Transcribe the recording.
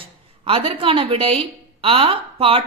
அதற்கான விடை அ.